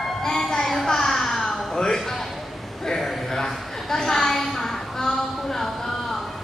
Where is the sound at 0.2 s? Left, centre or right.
Centre.